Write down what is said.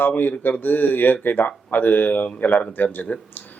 இருக்கிறது இயற்கை தான், அது எல்லாருக்கும் தெரிஞ்சது.